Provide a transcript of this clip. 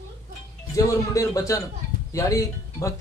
जे वोर मुंडेर बचन याडी भक्ति।